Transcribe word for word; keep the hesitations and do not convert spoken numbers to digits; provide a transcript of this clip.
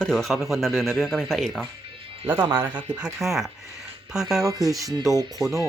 ก็ถือว่าเขาเป็นคนนำเดินในเรื่องก็เป็นพระเอกเนาะ แล้วต่อมานะครับคือภาค ห้า ภาค ห้า ก็คือชินโดโคโน